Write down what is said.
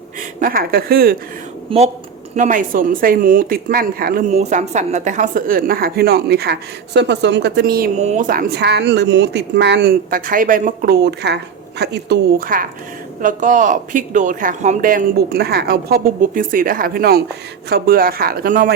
นะคะก็คือ หมกหน่อไม้ส้มใส่หมูติดมันค่ะ หรือหมูสามชั้นแล้วแต่เฮาสิเอิ้นนะคะ พี่น้องนี่ค่ะ ส่วนผสมก็จะมีหมูสามชั้น หรือหมูติดมันตะไคร้ใบมะกรูดค่ะผักอีตู่ค่ะ แล้วก็พริกโดดค่ะหอมแดงบุบนะคะ เอาพอบุบๆจังซี่นะคะพี่น้องข้าวเบือค่ะ แล้วก็หน่อไม้